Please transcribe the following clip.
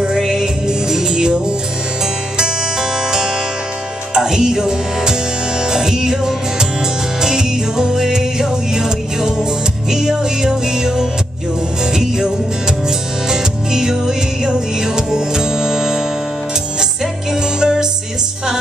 Radio. Ahio, ahio, io, yo, yo, yo, yo, yo, yo, yo, yo, yo, yo, yo. The second verse is fine.